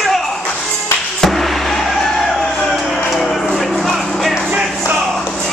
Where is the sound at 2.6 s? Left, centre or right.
Centre.